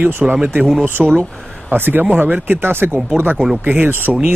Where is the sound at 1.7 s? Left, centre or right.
Right.